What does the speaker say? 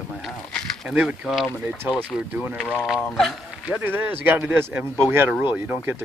At my house. And they would come and they'd tell us we were doing it wrong. And, you gotta do this, you gotta do this. But we had a rule: you don't get to